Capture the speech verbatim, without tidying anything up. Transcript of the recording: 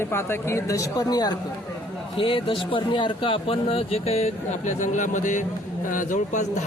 पाहता की दशपर्णी अर्क, हे दशपर्णी अर्क आपण जे काही आपल्या जंगलामध्ये अ, जवळपास दहा.